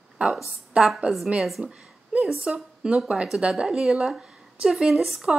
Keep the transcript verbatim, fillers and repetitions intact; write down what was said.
Aos tapas mesmo. Nisso, no quarto da Dalila, Divina escolhe.